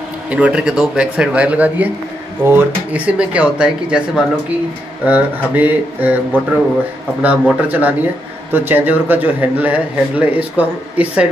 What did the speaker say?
Inverter के दो back side wire लगा दिए। और इसी में क्या होता है कि जैसे मान लो कि हमें अपना मोटर चलानी है तो चेंज ओवर का जो हैंडल है इसको हम इस साइड।